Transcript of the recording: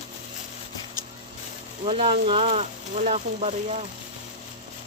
Wala nga. Wala akong barya.